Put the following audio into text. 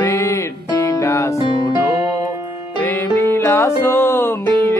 ရေတီလာဆိုဒိုရေမီလာဆိုမီ။